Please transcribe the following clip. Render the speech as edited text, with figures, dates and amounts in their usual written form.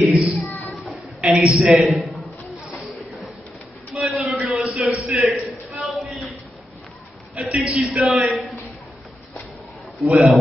And he said, "My little girl is so sick. Help me. I think she's dying." Well,